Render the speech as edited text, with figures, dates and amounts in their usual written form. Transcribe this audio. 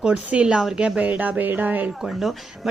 ಕೊಡಿಸಿಲ್ಲ ಅವ್ರಿಗೆ, ಬೇಡ ಬೇಡ ಹೇಳ್ಕೊಂಡು.